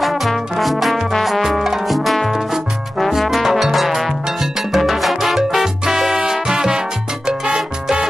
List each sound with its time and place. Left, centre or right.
0.0 s trombone: centre
1.1 s music: centre
7.5 s salsa music: centre